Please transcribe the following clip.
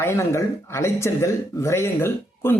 பயணங்கள், அலைச்சல்கள், விரயங்கள் கொஞ்சம்.